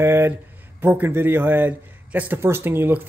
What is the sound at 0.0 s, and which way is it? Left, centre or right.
A man's voice, right.